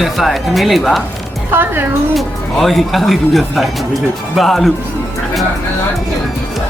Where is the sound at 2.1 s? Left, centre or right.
Centre.